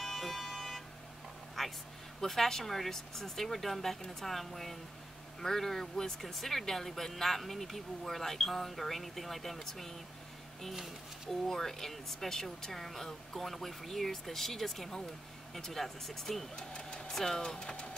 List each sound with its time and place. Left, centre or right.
0.0 s vehicle: centre
2.2 s speech: centre
11.4 s speech: centre
16.5 s speech: left
17.1 s speech: centre